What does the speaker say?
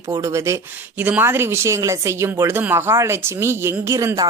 போடுவது, இது மாதிரி விஷயங்களை செய்யும் பொழுது மகாலட்சுமி எங்கிருந்தாலும்.